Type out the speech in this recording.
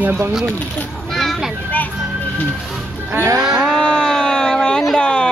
Abang pun. Pelan-pelan. Ah, pandai.